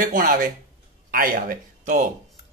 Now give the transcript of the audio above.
કોણ આવે? આઈ આવે. તો.